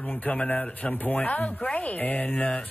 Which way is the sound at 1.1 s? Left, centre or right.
Left.